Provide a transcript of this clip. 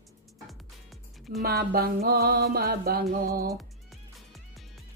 Mabango, mabango.